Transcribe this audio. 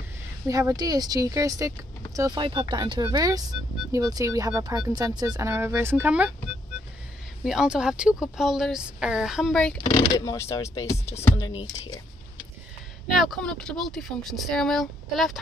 We have our DSG gear stick, so if I pop that into reverse, you will see we have our parking sensors and our reversing camera. We also have two cup holders, our handbrake, and a bit more storage space just underneath here. Now coming up to the multifunction steering wheel, the left